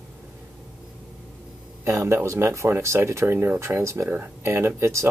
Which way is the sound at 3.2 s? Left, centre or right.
Right.